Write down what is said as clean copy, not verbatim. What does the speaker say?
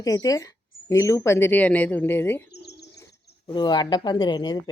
అయితే నిలువు పందిరి అనేది ఉండేది, ఇప్పుడు అడ్డ పందిరి అనేది.